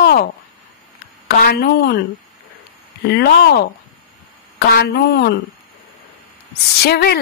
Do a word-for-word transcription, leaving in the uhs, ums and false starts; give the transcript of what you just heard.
कानून, लॉ कानून, सिविल।